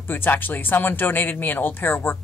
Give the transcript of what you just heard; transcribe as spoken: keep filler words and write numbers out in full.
Boots, actually. Someone donated me an old pair of work